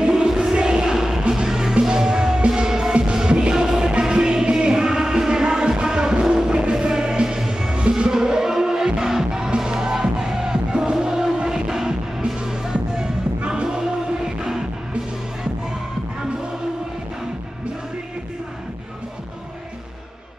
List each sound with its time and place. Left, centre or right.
0.0 s music: centre
0.3 s a sound: centre
1.3 s music: centre